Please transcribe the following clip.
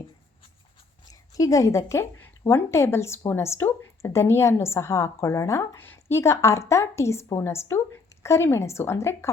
ಈಗ ಇದಕ್ಕೆ 1 ಟೇಬಲ್ ಸ್ಪೂನಷ್ಟು ಧನಿಯನ್ನು ಸಹ ಹಾಕ್ಕೊಳ್ಳೋಣ. ಈಗ ಅರ್ಧ ಟೀ ಸ್ಪೂನಷ್ಟು ಕರಿಮೆಣಸು, ಅಂದರೆ.